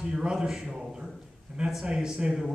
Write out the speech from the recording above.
To your other shoulder, and that's how you say the word.